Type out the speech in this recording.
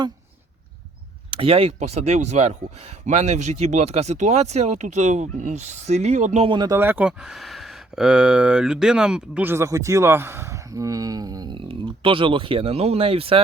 Я їх посадив зверху. У мене в житті була така ситуація, отут в селі одному недалеко. Людина дуже захотіла теж лохини. Ну, в неї все.